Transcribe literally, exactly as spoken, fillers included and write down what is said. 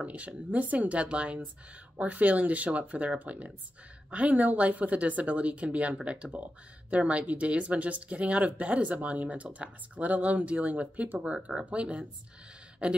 Information, missing deadlines, or failing to show up for their appointments. I know life with a disability can be unpredictable. There might be days when just getting out of bed is a monumental task, let alone dealing with paperwork or appointments. And